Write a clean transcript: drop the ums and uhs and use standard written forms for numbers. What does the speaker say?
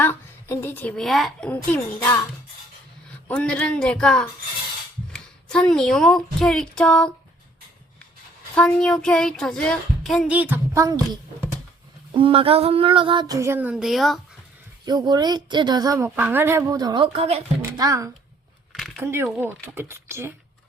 NTTV의 은티입니다. 오늘은 제가 산리오 캐릭터즈 캔디 자판기 엄마가 선물로 사주셨는데요. 요거를 뜯어서 먹방을 해보도록 하겠습니다. 근데 요거 어떻게 뜯지?